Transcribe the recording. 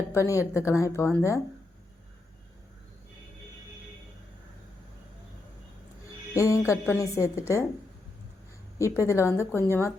Cut பண்ணி எடுத்துக்கலாம். இப்போ வந்து இதையும் கட் பண்ணி சேர்த்துட்டு இப்போ இதில் வந்து கொஞ்சமாக